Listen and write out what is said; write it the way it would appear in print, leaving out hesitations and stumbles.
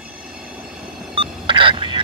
Track for you.